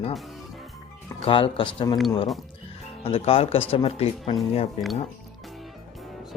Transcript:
கால் கஸ்டமர்னு வரும். அந்த call customer click பண்ணீங்க அப்படின்னா.